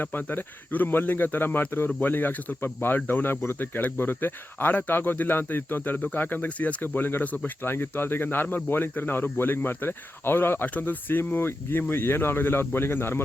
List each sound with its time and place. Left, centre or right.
0.0 s speech: left